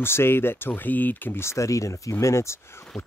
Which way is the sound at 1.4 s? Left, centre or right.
Left.